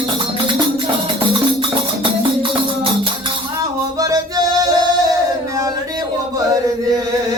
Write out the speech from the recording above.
માં હોબર દે, મેલડી હોબર દે.